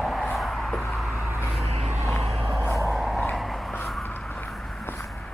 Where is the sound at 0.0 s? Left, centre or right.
Centre.